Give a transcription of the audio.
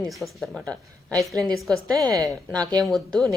తీసుకొస్తుంది అనమాట. Ice cream తీసుకొస్తే నాకేం వద్దు.